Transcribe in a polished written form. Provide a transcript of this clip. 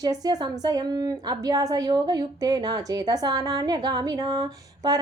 సంశయం. అభ్యాసయోగయుక్తేన చేతసా నాన్యగామినా.